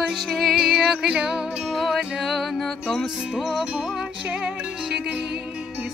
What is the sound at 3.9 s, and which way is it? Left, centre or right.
Music, centre.